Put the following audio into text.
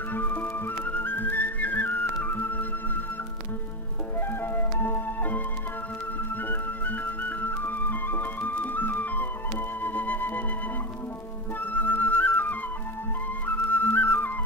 (no speech)